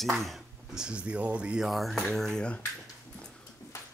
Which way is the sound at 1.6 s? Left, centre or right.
Centre.